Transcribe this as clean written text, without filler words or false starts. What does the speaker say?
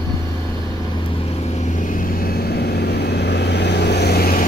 (no speech)